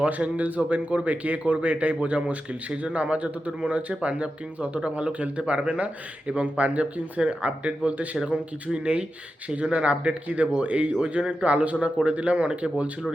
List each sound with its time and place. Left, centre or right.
0.0 s speech: right